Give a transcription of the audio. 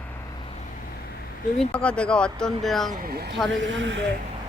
여긴 아까 내가 왔던 데랑 다르긴 한데.